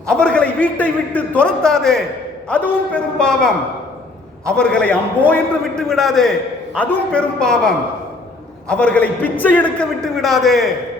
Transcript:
அவர்களை வீட்டை விட்டு துரத்தாதே, அதுவும் பெரும் பாவம். அவர்களை அம்போ என்று விட்டு விடாதே, அதுவும் பெரும் பாவம். அவர்களை பிச்சை எடுக்க விட்டு விடாதே.